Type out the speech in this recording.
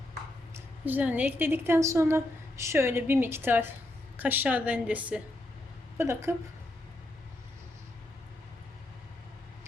Üzerine ekledikten sonra şöyle bir miktar kaşar rendesi bırakıp.